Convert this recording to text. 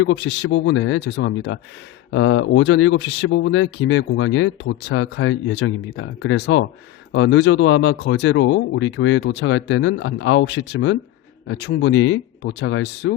7시 15분에 죄송합니다. 오전 7시 15분에 김해공항에 도착할 예정입니다. 그래서 늦어도 아마 거제로 우리 교회에 도착할 때는 한 9시쯤은 충분히 도착할 수